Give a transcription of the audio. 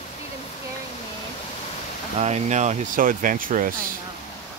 Steven's scaring me. I know, he's so adventurous. I know.